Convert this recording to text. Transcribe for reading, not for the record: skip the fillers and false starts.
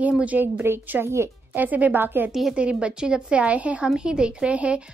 है मुझे एक ब्रेक चाहिए। ऐसे में माँ कहती है तेरे बच्चे जब से आए हैं हम ही देख रहे हैं।